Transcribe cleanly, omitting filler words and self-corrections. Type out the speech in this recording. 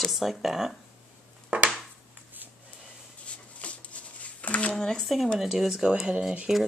Just like that. And the next thing I'm going to do is go ahead and adhere